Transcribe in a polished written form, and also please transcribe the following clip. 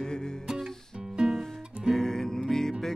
En mi